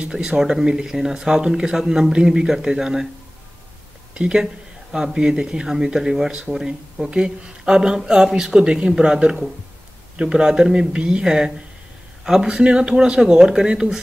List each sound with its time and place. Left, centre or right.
0.0 s speech: centre
4.1 s speech: centre